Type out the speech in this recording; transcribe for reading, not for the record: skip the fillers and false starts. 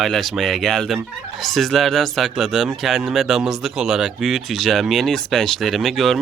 Paylaşmaya geldim. Sizlerden sakladığım, kendime damızlık olarak büyüteceğim yeni ispençlerimi görmüş.